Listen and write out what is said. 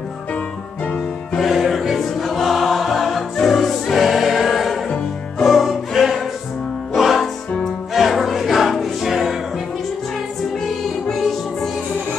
There isn't a lot to spare. Who cares? Whatever we got, we share. If there's a chance to be, we should seize it.